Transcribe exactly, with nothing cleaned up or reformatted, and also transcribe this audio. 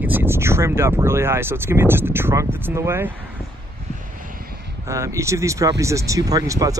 You can see it's trimmed up really high, so it's gonna be just the trunk that's in the way. Um, each of these properties has two parking spots.